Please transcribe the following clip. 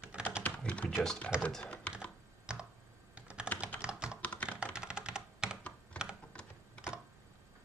We could just add it.